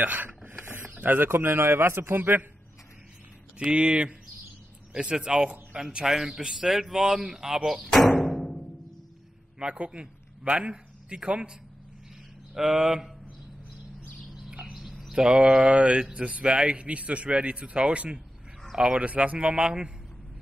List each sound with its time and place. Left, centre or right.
0.0 s a sound: right
0.4 s mechanisms: right
0.8 s a man's voice: right
3.5 s a man's voice: right
8.1 s music: centre
9.6 s a man's voice: centre
12.5 s speech: centre
14.7 s a sound: centre
15.1 s a man's voice: centre